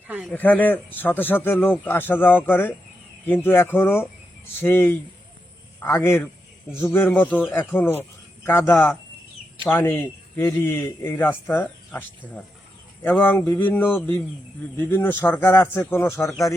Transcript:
এখানে শত শত লোক আসা যাওয়া করে, কিন্তু এখনও সেই আগের যুগের মতো এখনও কাদা পানি পেরিয়ে এই রাস্তায় আসতে হয়। এবং বিভিন্ন বিভিন্ন সরকার আসছে, কোনো সরকারি।